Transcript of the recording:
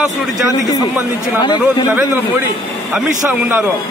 జాతికి సంబంధించిన నరేంద్ర మోడీ, అమిత్ షా ఉన్నారు.